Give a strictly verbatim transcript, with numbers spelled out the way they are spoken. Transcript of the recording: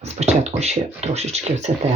Спочатку ще трошечки оце.